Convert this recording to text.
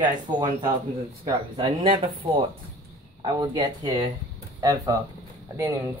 Guys, for 1,000 subscribers. I never thought I would get here, ever. I didn't even